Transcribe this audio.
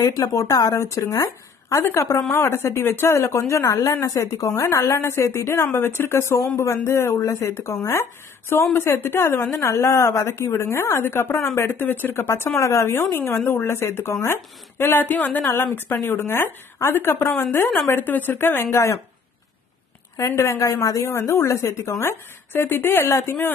பிளேட்டில் போட்டு ஆற வச்சிருங்க. அதுக்கப்புறமா வடை சட்டி வச்சு அதில் கொஞ்சம் நல்லெண்ணெய் சேர்த்திக்கோங்க. நல்லெண்ணெய் சேர்த்திட்டு நம்ம வச்சிருக்க சோம்பு வந்து உள்ளே சேர்த்துக்கோங்க. சோம்பு சேர்த்துட்டு அது வந்து நல்லா வதக்கி விடுங்க. அதுக்கப்புறம் நம்ம எடுத்து வச்சிருக்க பச்சை மிளகாவையும் நீங்கள் வந்து உள்ளே சேர்த்துக்கோங்க. எல்லாத்தையும் வந்து நல்லா மிக்ஸ் பண்ணி விடுங்க. அதுக்கப்புறம் வந்து நம்ம எடுத்து வச்சிருக்க வெங்காயம், 2 வெங்காயம் அதையும் வந்து உள்ளே சேர்த்திக்கோங்க. சேர்த்திட்டு எல்லாத்தையுமே